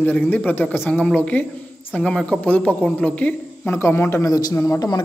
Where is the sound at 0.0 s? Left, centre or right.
Left.